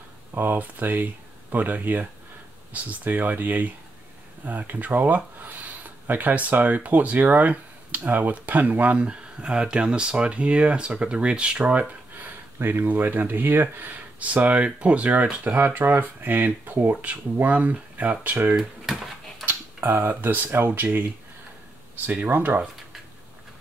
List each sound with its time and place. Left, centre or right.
0.3 s speech: right
12.5 s speech: right
18.6 s drawer open or close: centre
19.4 s speech: right